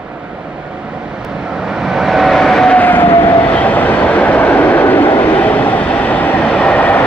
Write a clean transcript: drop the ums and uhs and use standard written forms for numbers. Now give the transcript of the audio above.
(no speech)